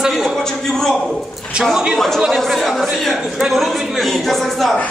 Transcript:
Ми хочемо в Європу. Чому він проводить Росія, Хай перед людьми і Казахстан.